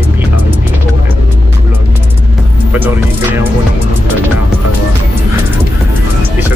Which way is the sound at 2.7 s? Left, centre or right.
Centre.